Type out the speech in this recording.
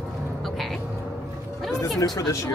Okay. Is this new for this year?